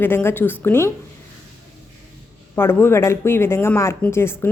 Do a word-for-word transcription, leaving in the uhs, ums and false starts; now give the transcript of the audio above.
విధంగా చూసుకుని పొడవు వెడల్పు ఈ విధంగా మార్కింగ్ చేసుకుని.